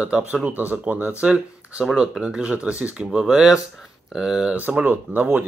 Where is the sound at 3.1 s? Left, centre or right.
Centre.